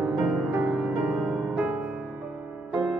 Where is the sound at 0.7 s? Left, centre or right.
Right.